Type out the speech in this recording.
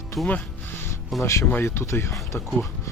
Туме. Вона ще має тут таку.